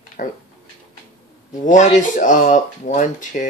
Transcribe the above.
What is up? 1, 2.